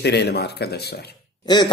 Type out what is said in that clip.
Arkadaşlar. Evet.